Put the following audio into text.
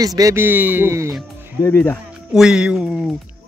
Baby. Baby da. Ui.